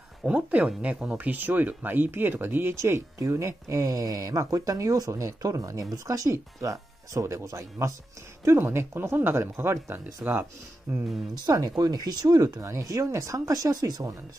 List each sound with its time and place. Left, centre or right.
0.2 s speech: centre
1.1 s speech: right
11.4 s speech: right